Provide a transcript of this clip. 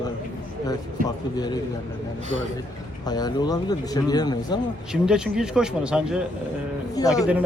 Belki farklı bir yere giderler. Yani böyle bir hayali olabilir, bir şey diyemeyiz ama. Şimdi çünkü hiç koşmadı. Sence belki.